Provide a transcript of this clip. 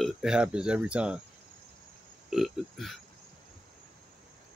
It happens every time.